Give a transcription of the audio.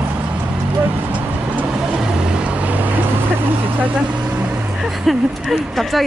주차장, 주차장. 갑자기.